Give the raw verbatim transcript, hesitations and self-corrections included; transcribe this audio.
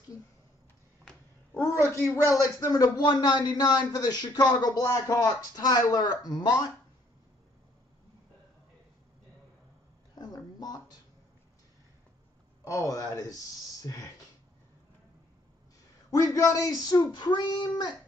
Rookie Relics, number to one ninety-nine for the Chicago Blackhawks, Tyler Motte. Tyler Motte. Oh, that is sick. We've got a Supreme